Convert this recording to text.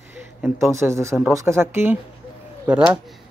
Entonces desenroscas aquí, ¿verdad?